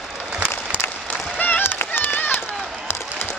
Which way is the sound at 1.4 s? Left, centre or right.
Left.